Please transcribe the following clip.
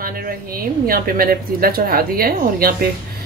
रहीम। यहाँ पे मैंने पतीला चढ़ा दिया है और यहाँ पे।